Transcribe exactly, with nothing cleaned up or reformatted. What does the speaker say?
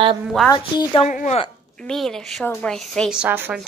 Um, why you don't want me to show my face off on